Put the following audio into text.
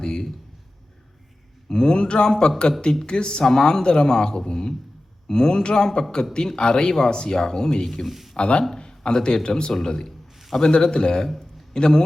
மூன்றாம் பக்கத்திற்கு சமாந்தரமாகவும் மூன்றாம் பக்கத்தின் அரைவாசியாகவும் இருக்கும். அதான் அந்த தேற்றம் சொல்றது. அப்போ இந்த இடத்துல இந்த